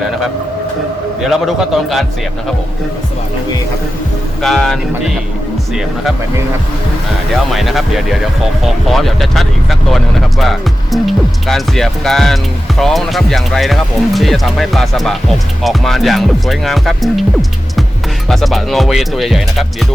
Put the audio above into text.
แล้วนะครับ เดี๋ยวเรามาดูขั้นตอนการเสียบนะครับผม สบะนอร์เวย์ครับ การที่เสียบนะครับ แบบนี้นะครับ เดี๋ยวเอาใหม่นะครับ เดี๋ยวขออยากจะชัดอีกสักตัวหนึ่งนะครับว่า การเสียบการคล้องนะครับอย่างไรนะครับ ผมที่จะทำให้ปลาสบะอบออกมาอย่างสวยงามครับ ปลาสบะนอร์เวย์ตัวใหญ่ๆนะครับเดี๋ยวดู